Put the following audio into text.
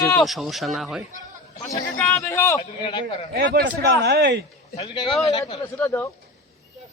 কোনো সমস্যা না হয়।